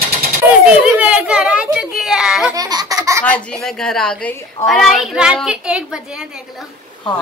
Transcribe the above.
दीदी मेरे घर आ चुकी है। हाँ जी, मैं घर आ गई और रात के 1 बजे हैं, देख लो। हाँ।